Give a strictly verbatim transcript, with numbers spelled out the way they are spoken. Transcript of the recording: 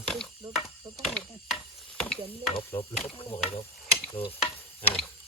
ลบลบทั้งหมดนะเขียนเลข ลบลบลบเขาบอกให้ลบลบอ่า